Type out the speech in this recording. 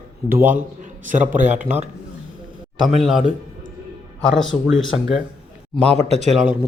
துவால் சிறப்புரையாற்றினார். தமிழ்நாடு அரசு ஊழியர் சங்க மாவட்ட செயலாளர்.